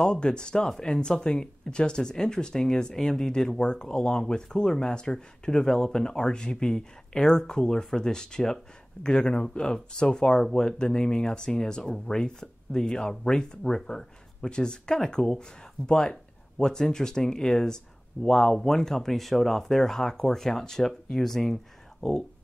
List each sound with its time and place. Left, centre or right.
0.0 s speech: centre